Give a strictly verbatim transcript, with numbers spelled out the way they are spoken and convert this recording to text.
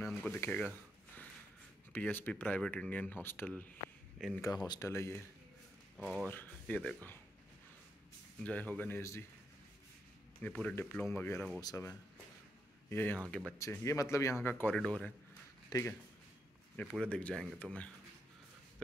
हमको दिखेगा P S P private Indian hostel, इनका हॉस्टल है ये। और ये देखो, जय हो गणेश जी। ये पूरे डिप्लोम वगैरह वो सब हैं। ये यहाँ के बच्चे, ये मतलब यहाँ का कॉरिडोर है, ठीक है। ये पूरे दिख जाएंगे तुम्हें।